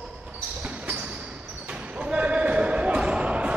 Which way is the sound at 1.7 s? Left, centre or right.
Right.